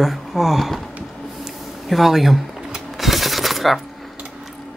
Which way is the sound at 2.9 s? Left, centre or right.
Centre.